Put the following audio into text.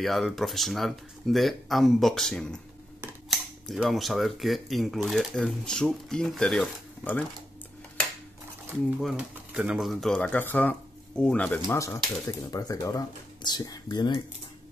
Profesional de unboxing. Y vamos a ver qué incluye en su interior, ¿vale? Bueno, tenemos dentro de la caja una vez más. Ah, espérate, que me parece que ahora sí, viene.